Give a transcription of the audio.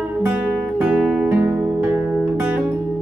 (no speech)